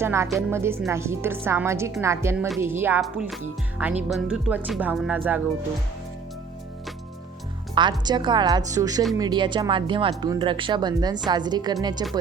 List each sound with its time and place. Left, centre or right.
0.0 s a woman's voice: centre
7.8 s a woman's voice: centre